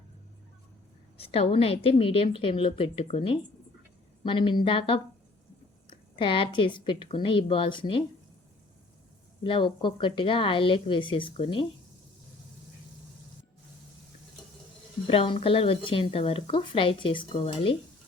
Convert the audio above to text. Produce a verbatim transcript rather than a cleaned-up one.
స్టవ్ని అయితే మీడియం ఫ్లేమ్లో పెట్టుకొని మనం ఇందాక తయారు చేసి పెట్టుకున్న ఈ బాల్స్ని ఇలా ఒక్కొక్కటిగా ఆయిల్లోకి వేసేసుకొని బ్రౌన్ కలర్ వచ్చేంత వరకు ఫ్రై చేసుకోవాలి.